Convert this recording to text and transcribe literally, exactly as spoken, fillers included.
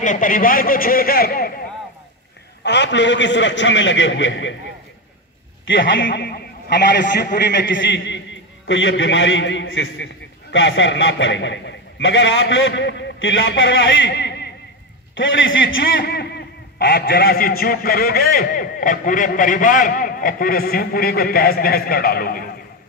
अपने परिवार को छोड़कर आप लोगों की सुरक्षा में लगे हुए हैं कि हम हमारे शिवपुरी में किसी को ये बीमारी से का असर ना पड़े। मगर आप लोग की लापरवाही, थोड़ी सी चूक, आप जरा सी चूक करोगे और पूरे परिवार और पूरे शिवपुरी को तहस नहस कर डालोगे।